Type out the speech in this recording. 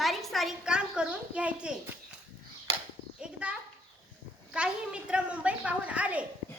बारीक सारीक काम करून घ्यायचे. एकदा काही मित्र मुंबई पाहून आले.